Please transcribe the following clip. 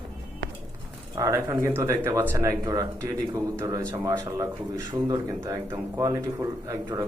আর এখন কিন্তু দেখতে পাচ্ছেন এক জোড়া টেডি কবুতর রয়েছে, মাশাআল্লাহ খুবই সুন্দর কিন্তু একদম কোয়ালিটিফুল এক জোড়া।